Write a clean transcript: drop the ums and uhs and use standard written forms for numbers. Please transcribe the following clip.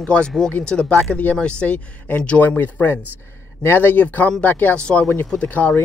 Guys, walk into the back of the MOC and join with friends. Now that you've come back outside when you put the car in,